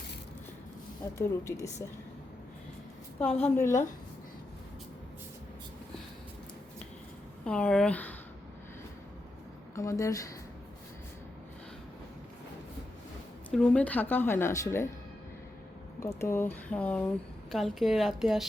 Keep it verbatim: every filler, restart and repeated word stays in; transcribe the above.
এত রুটি দিছে। তো আলহামদুলিল্লাহ। আর আমাদের রুমে থাকা হয় না আসলে। গত কালকে রাতে।